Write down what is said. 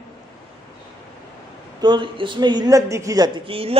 तो इसमें इल्लत दिखी जाती कि इल्लत।